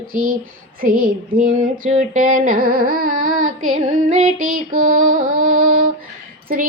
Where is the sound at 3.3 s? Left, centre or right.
Right.